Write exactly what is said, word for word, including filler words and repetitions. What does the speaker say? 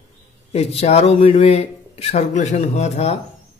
ये चारों मिनट में सर्कुलेशन हुआ था।